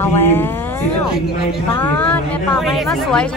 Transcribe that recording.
แล้ว บ้านแม่ป้าใหม่มาสวย